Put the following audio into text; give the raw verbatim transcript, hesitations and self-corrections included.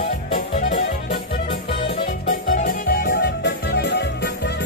(no speech)